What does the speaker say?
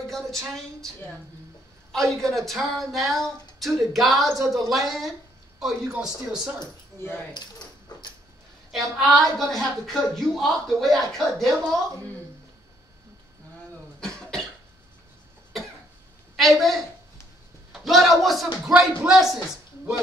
Going to change? Yeah. Are you going to turn now to the gods of the land, or are you going to still serve? Yeah. Right. Am I going to have to cut you off the way I cut them off? Mm. My Lord. Amen. Lord, I want some great blessings. Well,